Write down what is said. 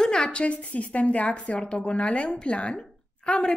În acest sistem de axe ortogonale în plan, am